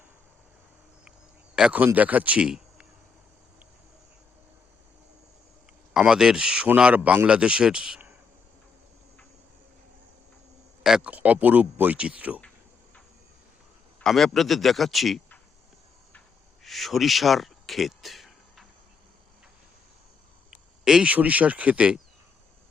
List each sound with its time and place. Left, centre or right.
1.7 s speech: right
6.0 s speech: centre
10.8 s speech: centre
14.0 s speech: centre
16.6 s a sound: centre
20.5 s speech: centre